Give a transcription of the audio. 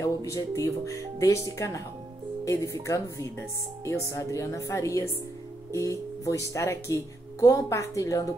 É o objetivo deste canal, Edificando Vidas. Eu sou Adriana Farias e vou estar aqui compartilhando.